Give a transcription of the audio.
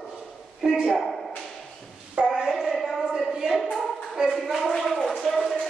Richard. Para él dejamos el tiempo, recibámoslo con fuerte.